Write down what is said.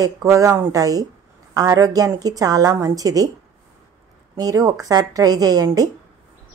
ఎక్కువగా ఉంటాయి. ఆరోగ్యానికి చాలా మంచిది. మీరు ఒకసారి ట్రై చేయండి.